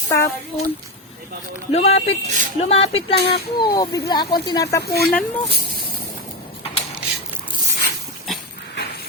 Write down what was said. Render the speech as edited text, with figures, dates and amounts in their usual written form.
Tapon. Lumapit, lumapit lang ako. Bigla ako ang tinatapunan mo.